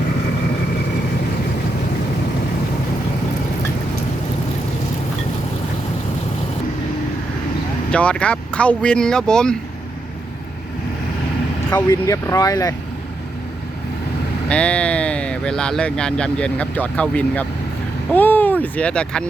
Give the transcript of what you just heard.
จอดครับเข้าวินครับผม เข้าวินเรียบร้อยเลย แหมเวลาเลิกงานยามเย็นครับ จอดเข้าวินครับ โอ้ยเสียแต่คัน